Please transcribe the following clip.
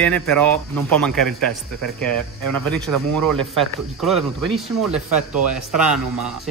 Bene, però non può mancare il test perché è una vernice da muro, l'effetto, il colore è venuto benissimo, l'effetto è strano, ma se